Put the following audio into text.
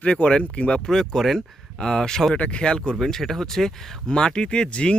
Spray করেন কিংবা প্রয়োগ করেন, সব এটা খেয়াল করবেন, সেটা হচ্ছে মাটিতে জিঙ্ক।